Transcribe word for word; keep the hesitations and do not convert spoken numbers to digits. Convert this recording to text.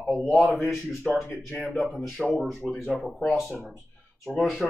A lot of issues start to get jammed up in the shoulders with these upper cross syndromes. So we're gonna show